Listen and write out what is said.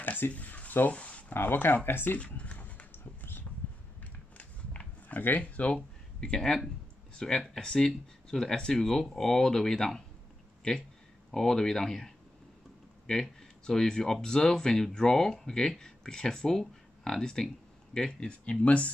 Acid. So what kind of acid? Oops. Okay, so you can add, to add acid, so the acid will go all the way down. Okay, all the way down here. Okay, so if you observe when you draw, okay, be careful, this thing, okay, is immersed.